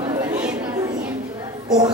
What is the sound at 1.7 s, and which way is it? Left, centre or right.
Music, centre.